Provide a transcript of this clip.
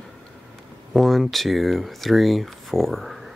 1, 2, 3, 4.